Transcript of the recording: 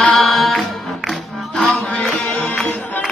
Talvez.